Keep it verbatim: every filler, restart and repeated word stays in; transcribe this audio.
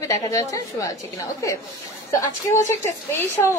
দেখা যাচ্ছে, শোনা যাচ্ছে কিনা। ওকে, তো আজকে হচ্ছে একটা স্পেশাল।